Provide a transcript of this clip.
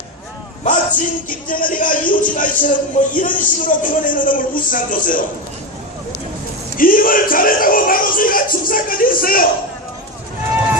마침 김정은이가 이웃집 아저씨는 뭐 이런 식으로 표현했는 놈을 우수상 줬어요. 이걸 잘했다고 박원순이가 축사까지 했어요.